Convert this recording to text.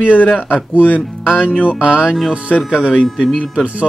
Piedra acuden año a año cerca de 20.000 personas.